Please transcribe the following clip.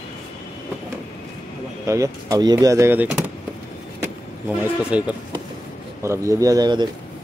आ गया। अब ये भी आ जाएगा, देख घुमा इसको सही कर, और अब ये भी आ जाएगा देख।